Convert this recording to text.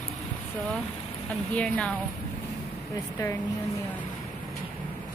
So, I'm here now. Western Union.